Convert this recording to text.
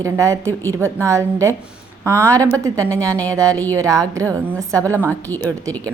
2024-ന്റെ ആരംഭത്തിൽ തന്നെ ഞാൻ ഏതായാലും ഈ ഒരു ആഗ്രഹം അങ്ങ് സഫലമാക്കി എടുത്തിരിക്കണം.